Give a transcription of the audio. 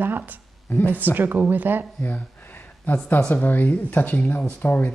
That. They struggle with it. Yeah, that's a very touching little story.